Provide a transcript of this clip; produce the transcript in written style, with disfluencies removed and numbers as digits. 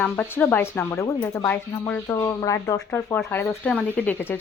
Number ছিল 22 নম্বরে, বুঝলে তো? 22 নম্বরে তো রাত 10টার পর 10:30টায় আমাদেরকে ডেকেছে।